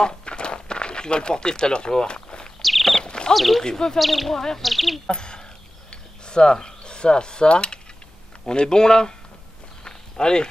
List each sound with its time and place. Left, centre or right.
0.0 s a sound: left
2.6 s a sound: centre
3.0 s horse: left
3.3 s speech: centre
3.6 s speech: left
4.0 s speech: centre
4.3 s speech: centre
4.6 s speech: centre
5.0 s speech: left
5.9 s cutlery: left
8.5 s speech: left
9.8 s walk: left